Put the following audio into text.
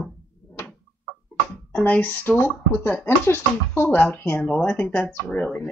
A nice stool with an interesting pull-out handle. I think that's really